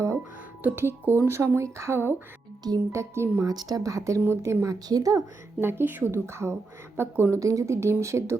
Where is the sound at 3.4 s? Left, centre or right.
Right.